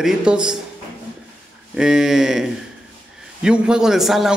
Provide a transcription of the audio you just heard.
Y un juego de sala.